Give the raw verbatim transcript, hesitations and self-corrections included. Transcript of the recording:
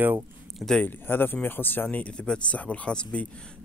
Daily. هذا فيما يخص يعني إثبات السحب الخاص.